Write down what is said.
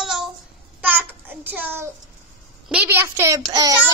Follow back until Maybe after.